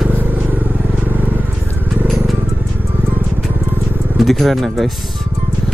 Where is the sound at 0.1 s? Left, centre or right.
Right.